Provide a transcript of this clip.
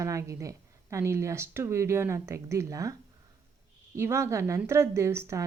ಚೆನ್ನಾಗಿದೆ. ನಾನಿಲ್ಲಿ ಅಷ್ಟು ವೀಡಿಯೋನ ತೆಗೆದಿಲ್ಲ. ಇವಾಗ ನಂತರದ ದೇವಸ್ಥಾನ.